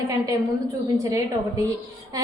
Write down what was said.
కంటే ముందు చూపించే రేట్ ఒకటి.